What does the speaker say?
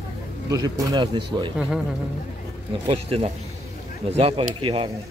Дуже повнезний слой. Ага. Ну, хочете на запах, який гарний.